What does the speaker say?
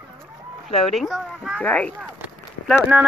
Floating. That's right. Floating on.